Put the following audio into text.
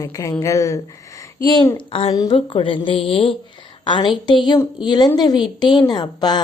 வணக்கங்கள். என் அன்பு குழந்தையே, அனைத்தையும் இழந்து விட்டேன் அப்பா.